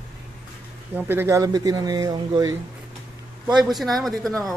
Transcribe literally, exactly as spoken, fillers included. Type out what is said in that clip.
Yung pinaglalambitin na ni Onggoy. Boy, businahin mo dito na ako.